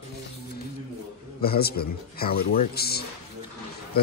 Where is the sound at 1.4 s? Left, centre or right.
Left.